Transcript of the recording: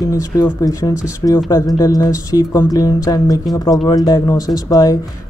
History of patients, history of present illness, chief complaints, and making a probable diagnosis by